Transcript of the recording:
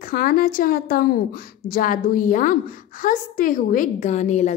खाना चाहता हूँ। जादुई आम हंसते हुए गाने लगा।